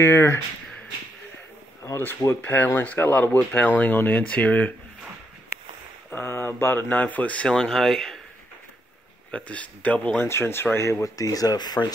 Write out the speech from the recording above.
Here, all this wood paneling. It's got a lot of wood paneling on the interior. About a 9-foot ceiling height. Got this double entrance right here with these French